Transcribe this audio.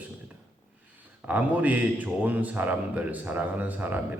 아무리 좋은 사람들, 사랑하는 사람이라.